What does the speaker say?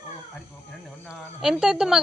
ಎಂತ ಇದ್ದು ಮಗ?